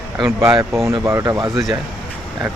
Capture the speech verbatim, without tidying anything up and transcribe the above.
এখন প্রায় পৌনে বারোটা বাজে যায়।